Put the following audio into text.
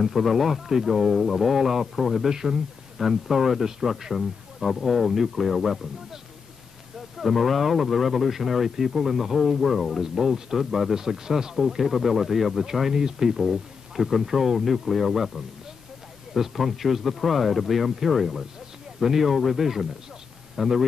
And for the lofty goal of all-out prohibition and thorough destruction of all nuclear weapons. The morale of the revolutionary people in the whole world is bolstered by the successful capability of the Chinese people to control nuclear weapons. This punctures the pride of the imperialists, the neo-revisionists, and the